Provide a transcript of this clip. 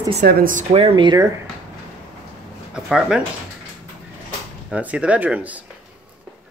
67 square meter apartment. Now let's see the bedrooms.